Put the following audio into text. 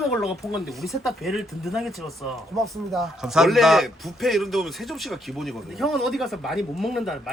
먹으려고 푼 건데 우리 셋 다 배를 든든하게 채웠어. 고맙습니다. 감사합니다. 원래 뷔페 이런 데 오면 세 접시가 기본이거든. 형은 어디 가서 많이 못 먹는다.